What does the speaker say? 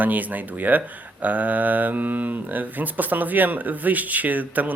Niej znajduje. Więc postanowiłem wyjść temu